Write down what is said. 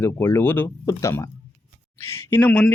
ಕೊಳ್ಳುವುದು ಉತ್ತಮ. ಇನ್ನು ಮುಂದಿನ.